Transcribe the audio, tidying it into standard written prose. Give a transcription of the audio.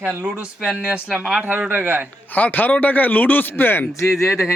লুডুস pan নিয়ে আসলাম 18 টাকায়। 18 টাকায় লুডুস প্যান্ট। জি জি, দেখেন।